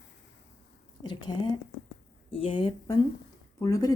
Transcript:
이렇게 예쁜 블루베리.